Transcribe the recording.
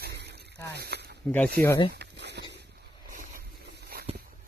গাছি হয়।